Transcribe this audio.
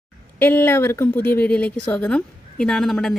എല്ലാവർക്കും പുതിയ വീഡിയോയിലേക്ക് സ്വാഗതം. ഇതാണ് നമ്മുടെ